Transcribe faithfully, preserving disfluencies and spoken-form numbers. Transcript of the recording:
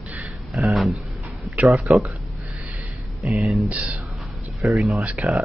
um, drive cog, and it's a very nice car.